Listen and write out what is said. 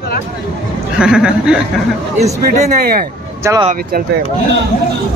Speed ही नहीं है। चलो अभी चलते हैं।